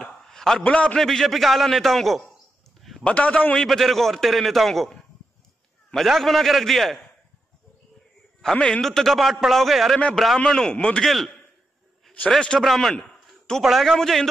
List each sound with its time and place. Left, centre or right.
0.0 s a sound: centre
0.7 s a man's voice: centre
0.9 s a man's voice: centre
3.0 s a man's voice: left
3.6 s a man's voice: centre
5.9 s a man's voice: centre
8.5 s a man's voice: centre
8.8 s a man's voice: centre
10.4 s a man's voice: centre
11.1 s a man's voice: centre
12.5 s a man's voice: centre